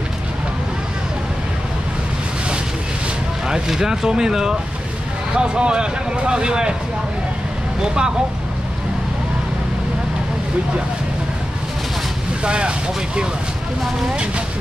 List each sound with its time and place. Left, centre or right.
3.4 s speech: centre
7.8 s speech: centre
12.4 s speech: right